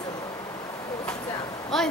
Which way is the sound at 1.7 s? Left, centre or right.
Centre.